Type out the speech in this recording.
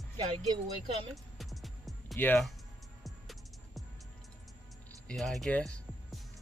Got a giveaway coming. Yeah. Yeah, I guess.